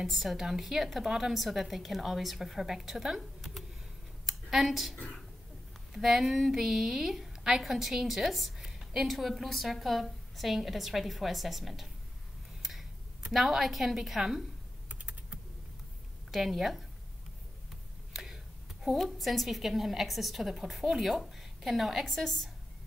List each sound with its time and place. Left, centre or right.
0.0 s a woman's voice: centre
5.9 s a woman's voice: centre
8.6 s a sound: centre
9.0 s a woman's voice: centre
13.3 s a woman's voice: centre
14.9 s typing: right
16.3 s speech: centre
18.1 s a sound: centre
18.9 s a woman's voice: centre
22.0 s a woman's voice: centre